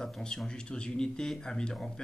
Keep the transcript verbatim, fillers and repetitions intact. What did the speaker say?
Attention juste aux unités, un milliampère.